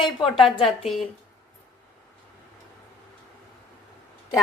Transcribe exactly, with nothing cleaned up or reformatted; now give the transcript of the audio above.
पोटात जातील.